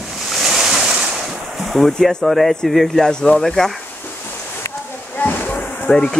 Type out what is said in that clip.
Βουτιά στο Ρέτσι 2012. Περικλή.